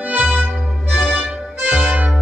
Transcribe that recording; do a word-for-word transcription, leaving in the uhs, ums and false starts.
(no speech)